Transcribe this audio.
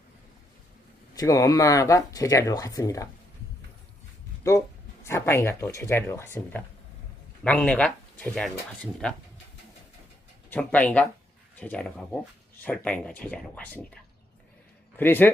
지금 엄마가 제자리로 갔습니다. 또 사빵이가 또 제자리로 갔습니다. 막내가 제자리로 갔습니다. 전빵이가 제자리로 가고 설빵이가 제자리로 갔습니다. 그래서